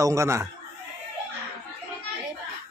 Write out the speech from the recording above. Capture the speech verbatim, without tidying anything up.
Taon ka na?